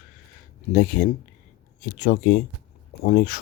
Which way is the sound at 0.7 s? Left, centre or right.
Left.